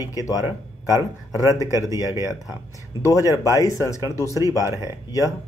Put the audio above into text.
के द्वारा कारण रद्द कर दिया गया था। 2022 संस्करण दूसरी बार है। यह।